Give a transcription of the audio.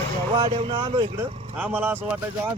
वाड्यावून आलो इकडं, आम्हाला असं वाटायचं.